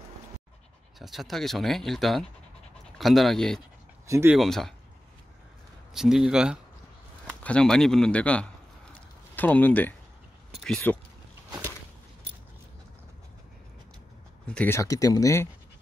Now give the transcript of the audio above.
자, 차 타기 전에 일단 간단하게 진드기 검사. 진드기가 가장 많이 붙는 데가 털 없는 데, 귓속. 되게 작기 때문에.